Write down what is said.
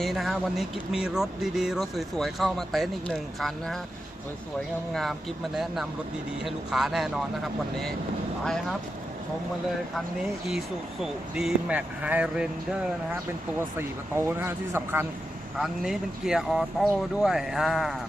นี้นะฮะวันนี้กิฟมีรถดีๆ รถสวยๆ เข้ามาเต็นท์อีกหนึ่งคันนะฮะสวยๆ งามๆกิฟมาแนะนำรถดีๆ ให้ลูกค้าแน่นอนนะครับ วันนี้ไปครับชมมาเลยคันนี้ Isuzu D-Max Highlander นะฮะเป็นตัว 4 ประตูนะฮะที่สำคัญคันนี้เป็นเกียร์ออโต้ด้วย